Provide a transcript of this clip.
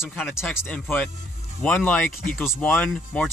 Some kind of text input. One like equals one more.